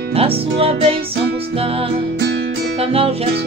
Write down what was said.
A sua bênção buscar no canal Gerson.